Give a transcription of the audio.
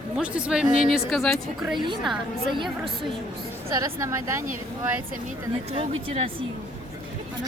Можете свое мнение сказать? Україна за Євросоюз. Зараз на Майдані відбувається мітинг. Не трогайте Россию.